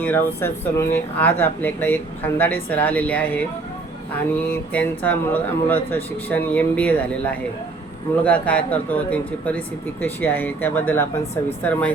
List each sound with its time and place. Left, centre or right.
0.0 s speech: centre
4.7 s speech: centre